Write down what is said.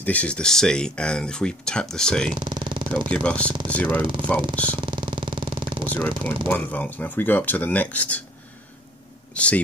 This is the C, and if we tap the C, that'll give us 0 volts or 0.1 volts. Now if we go up to the next C.